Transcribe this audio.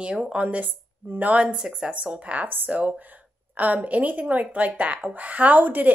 On this non-successful path. So anything like that, how did it